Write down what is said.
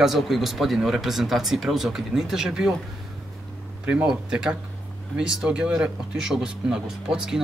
Kazao koji gospodin u reprezentaciji preuzeo kad je najteže bio, primao te kakve isto gelere, otišao na gospodski.